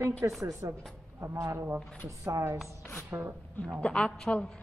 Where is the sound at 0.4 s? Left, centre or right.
Right.